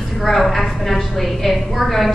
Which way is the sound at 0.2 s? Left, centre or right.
Centre.